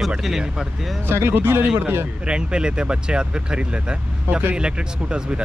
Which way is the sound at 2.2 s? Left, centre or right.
Centre.